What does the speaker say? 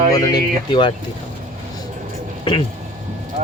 म्हणून एक भीती वाटते.